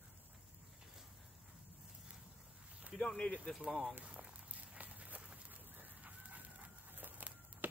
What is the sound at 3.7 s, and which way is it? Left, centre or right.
Speech, centre.